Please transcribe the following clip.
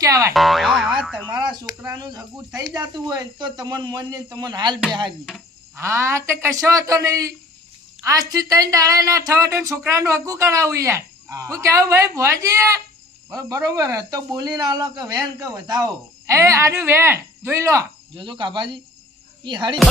કહેવાય. હા, તમારા છોકરાનું હગું થઈ જતું હોય તો તમને મોનને તમને હાલ બેહારી. હા, તે કશો હતો નહીં. આજથી 3 દાડા ના થવા દો ને છોકરાનું હગું કરાવું યાર. હું કેવું ભાઈ ભુવાજી? બરોબર હે, તો બોલીને આલો કે વેન કે વધાવો. એ આનું વેણ જોઈ લો. જોજો કાભાજી, ઈ હળી.